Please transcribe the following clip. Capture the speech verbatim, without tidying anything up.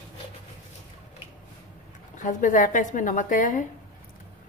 हस्ब ज़ायका इसमें नमक गया है।